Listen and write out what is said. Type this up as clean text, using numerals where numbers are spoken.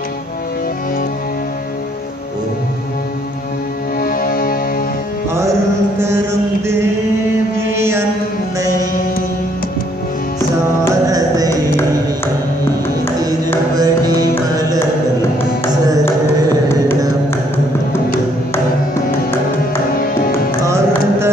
அருள் தரும் தேவி அன்னை சாரதை திருவடி மலர்கள் சரணம். அருள்.